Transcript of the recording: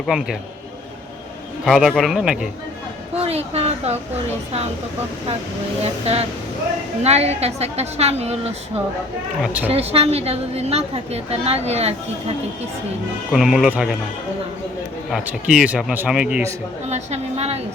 কম কেন? খাওয়া দাওয়া করেন না নাকি? করি, খাওয়া দাওয়া করি, সাউন্ড তো কম থাকবোই। একটা নারীর কাছে একটা স্বামী হলো সব। আচ্ছা। সেই স্বামীটা যদি না থাকে তা নারীর আর কি থাকে? কিছুই না। কোনো মূল্য থাকে না। আচ্ছা, কি হয়েছে আপনার স্বামী? কি হয়েছে? আমার স্বামী মারা গেছে।